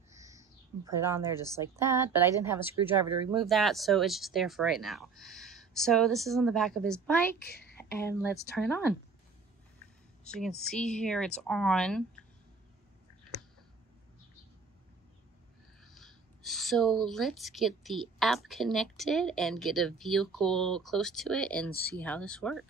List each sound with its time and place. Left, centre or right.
0.1 s a sound: centre
1.6 s speech: centre
7.3 s a child's voice: left
7.7 s speech: centre
10.2 s speech: centre
15.8 s speech: centre